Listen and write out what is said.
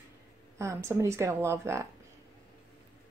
Somebody's going to love that.